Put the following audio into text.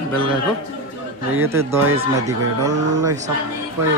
बेलुकाको। र यो चाहिँ दहेजमा दिएको, यो डल्लै सबै।